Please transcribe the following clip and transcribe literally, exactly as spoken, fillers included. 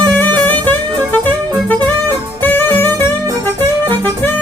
(no speech)